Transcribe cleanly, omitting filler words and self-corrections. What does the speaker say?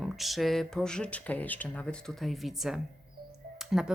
Czy pożyczkę jeszcze nawet tutaj widzę. Na pewno.